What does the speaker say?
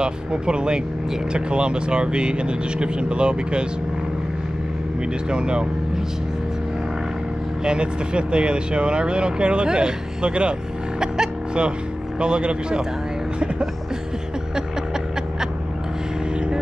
We'll put a link to Columbus RV in the description below because we just don't know. And it's the fifth day of the show, and I really don't care to look at it. Look it up. So go look it up yourself. We're tired.